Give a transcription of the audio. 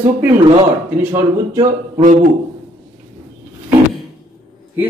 Supreme Lord, তিনি সর্বোচ্চ প্রভু। হি.